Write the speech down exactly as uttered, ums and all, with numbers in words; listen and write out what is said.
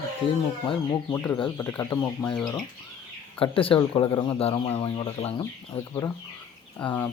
கிளி மூக்கு மாதிரி மூக்கு மட்டும் இருக்காது, பட் கட்டை மூக்கு மாதிரி வரும். கட்டு சேவல் வளர்க்குறவங்க தாராளமாக வாங்கி வளர்க்கலாங்க. அதுக்கப்புறம்.